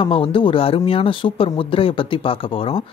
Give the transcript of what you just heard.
நம்ம வந்து ஒரு அருமையான சூப்பர் முத்திரையை பற்றி பார்க்க போகிறோம்.